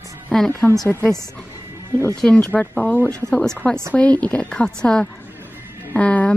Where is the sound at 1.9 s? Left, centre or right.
Left.